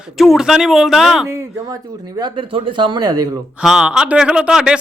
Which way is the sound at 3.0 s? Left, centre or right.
Right.